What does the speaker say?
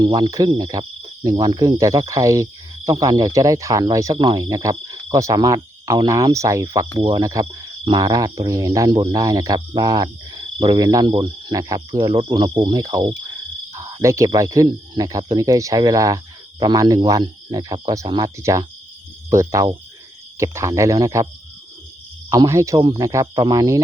1 วันครึ่งนะครับ1 วันครึ่ง แต่ถ้าใครต้องการอยากจะได้ถ่านไวสักหน่อยนะครับ ก็สามารถเอาน้ำใส่ฝักบัวนะครับ มาราดบริเวณด้านบนได้นะครับ ราดบริเวณด้านบนนะครับ เพื่อลดอุณหภูมิให้เขา ได้เก็บไวขึ้นนะครับ ตัวนี้ก็ใช้เวลาประมาณ 1 วันนะครับ ก็สามารถที่จะ เปิดเตา เก็บถ่านได้แล้วนะครับ เอามาให้ชมนะครับ ประมาณนี้